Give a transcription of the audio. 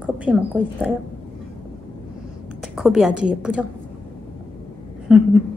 커피 먹고 있어요. 제 컵이 아주 예쁘죠?